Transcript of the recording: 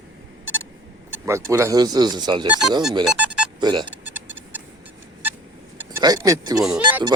Bak böyle hızlı hızlı salacaksın, tamam mı böyle? Böyle. Kayıp mı ettik onu? Dur bak.